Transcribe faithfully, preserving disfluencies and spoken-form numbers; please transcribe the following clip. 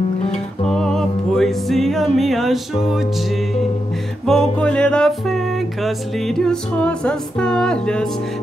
Ó poesia, me ajude, vou colher avencas, lírios, rosas, dálias.